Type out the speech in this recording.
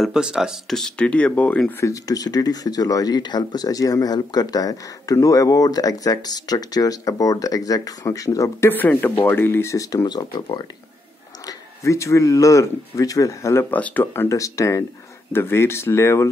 Helps us to study physiology. It helps us, ये हमें help करता है to know about the exact structures, about the exact functions of different bodily systems of the body, which will help us to understand the various.